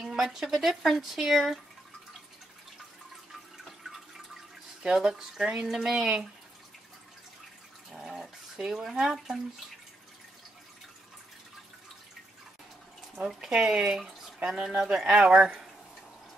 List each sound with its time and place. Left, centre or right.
0.0 s speech: centre
3.6 s water: centre
4.8 s speech: centre
5.7 s speech: centre
7.9 s bathtub: centre
13.5 s speech: centre